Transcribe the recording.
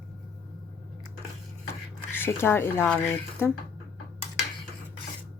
Şeker ilave ettim.